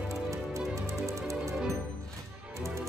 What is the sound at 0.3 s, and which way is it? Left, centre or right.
Music, right.